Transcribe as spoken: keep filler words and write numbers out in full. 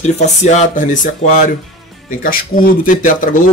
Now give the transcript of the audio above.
Trifasciatas nesse aquário. Tem cascudo, tem tetraglow.